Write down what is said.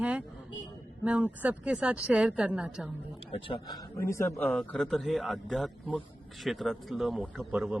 हैं, मैं उन सबके साथ शेअर करना चाहूंगी. अच्छा वहिनी साहेब, खरं तर हे आध्यात्मिक क्षेत्रातलं मोठं पर्व.